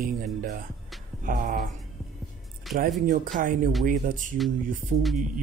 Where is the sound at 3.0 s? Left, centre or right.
Right.